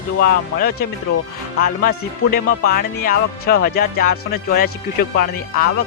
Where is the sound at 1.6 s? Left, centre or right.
Left.